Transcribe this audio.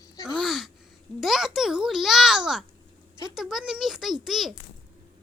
А, де ти гуляла? Я тебе не міг знайти.